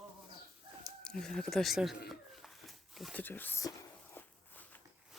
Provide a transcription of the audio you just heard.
Evet arkadaşlar, götürüyoruz.